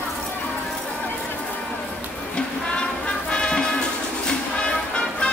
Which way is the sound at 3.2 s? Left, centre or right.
Centre.